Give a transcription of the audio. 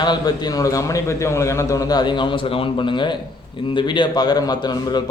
Channel பற்றி, என்னோடய company பற்றி உங்களுக்கு என்ன தோணுதோ அதையும் கமெண்ட்ஸில் கமெண்ட் பண்ணுங்கள். இந்த வீடியோ பார்க்குற மற்ற நண்பர்கள்.